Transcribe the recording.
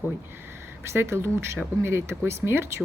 Представляете, лучше умереть такой смертью.